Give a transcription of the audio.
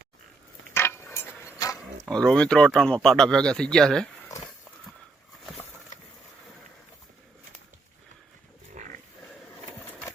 જો મિત્રો, અટાણમાં પાડા ભેગા થઈ ગયા છે.